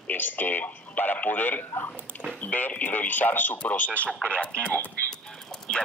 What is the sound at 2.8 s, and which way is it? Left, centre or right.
Speech, left.